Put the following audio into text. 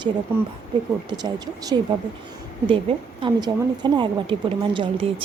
যেরকমভাবে করতে চাইছো সেইভাবে দেবে। আমি যেমন এখানে 1 বাটি পরিমাণ জল দিয়েছি।